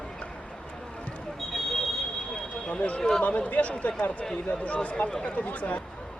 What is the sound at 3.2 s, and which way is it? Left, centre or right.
Speech, left.